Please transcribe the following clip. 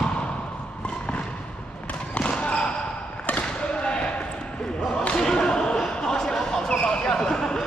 好险，我跑错方向了。